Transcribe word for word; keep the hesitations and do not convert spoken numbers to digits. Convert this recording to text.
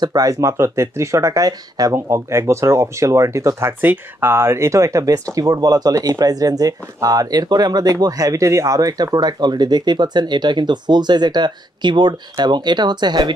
Price মাত্র তেত্রিশশো টাকায় এবং এক বছরের অফিসিয়াল ওয়ারেন্টি তো থাকছেই। আর এটাও একটা বেস্ট কিবোর্ড বলা চলে এই প্রাইস রেঞ্জে। আর এরপরে আমরা দেখবো হ্যাভিটেরই আরও একটা প্রোডাক্ট, অলরেডি দেখতেই পাচ্ছেন, এটা কিন্তু ফুল সাইজ একটা কিবোর্ড এবং এটা হচ্ছে হ্যাভি।